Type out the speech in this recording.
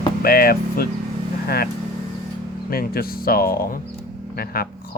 แบบฝึกหัด 1.2 นะครับ